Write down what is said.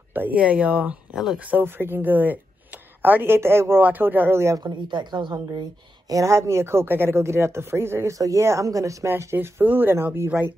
But yeah, y'all, that looks so freaking good. I already ate the egg roll. I told y'all earlier I was going to eat that because I was hungry. And I have me a Coke. I got to go get it out the freezer. So yeah, I'm going to smash this food and I'll be right